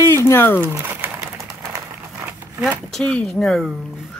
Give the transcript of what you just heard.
Cheese nose. Yep, cheese nose.